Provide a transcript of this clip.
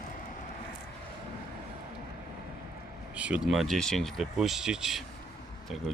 7:10 wypuścić. Tego.